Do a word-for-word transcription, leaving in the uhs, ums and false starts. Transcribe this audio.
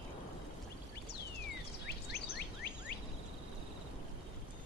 (no speech)